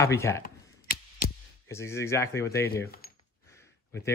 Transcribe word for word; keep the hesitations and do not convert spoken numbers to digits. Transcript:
Copycat. Because it's exactly what they do with their